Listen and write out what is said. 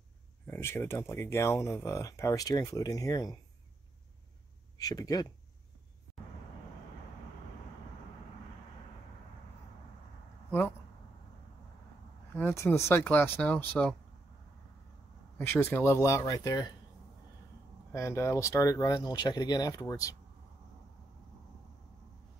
I'm just going to dump like a gallon of power steering fluid in here and should be good. Well, that's in the sight glass now, so make sure it's going to level out right there. And we'll start it, run it, and we'll check it again afterwards.